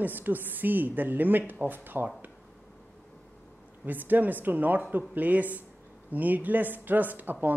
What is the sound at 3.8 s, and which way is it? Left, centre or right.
Speech, right.